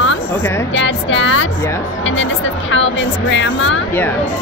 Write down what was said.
Okay. Dad's dad. Yes. And then this is Calvin's grandma. Yeah.